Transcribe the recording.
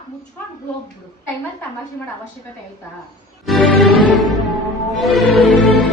ಮುಚ್ಕೊಂಡು ಹೋಗ್ಬಿಡು. ಟೈಮಲ್ಲಿ ತಮಾಷೆ ಮಾಡೋ ಅವಶ್ಯಕತೆ ಆಯ್ತಾ?